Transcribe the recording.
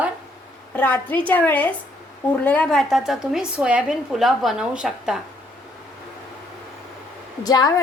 रात्रीच्या वेळेस उरलेल्या भाताचा तुम्ही सोयाबीन पुलाव बनवू शकता. ज्या.